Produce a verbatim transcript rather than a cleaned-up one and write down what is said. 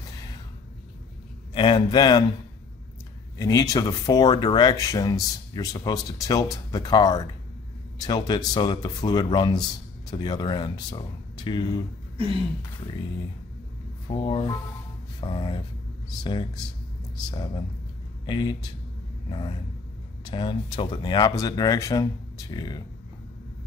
And then in each of the four directions, you're supposed to tilt the card. Tilt it so that the fluid runs to the other end. So two, three, four, five, six, seven, eight, nine, ten. Tilt it in the opposite direction. Two,